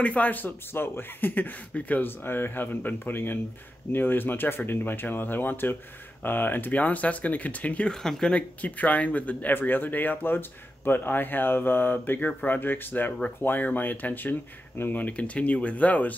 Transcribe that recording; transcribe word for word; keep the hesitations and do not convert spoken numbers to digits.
twenty-five slipped slowly because I haven't been putting in nearly as much effort into my channel as I want to. Uh, and to be honest, that's gonna continue. I'm gonna keep trying with the every other day uploads, but I have, uh, bigger projects that require my attention, and I'm going to continue with those.